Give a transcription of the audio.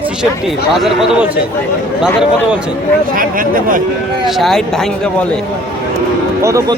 66। বাজার কত বলছে? বাজার কত বলছে? 60 ভাঙতে বলে। কত?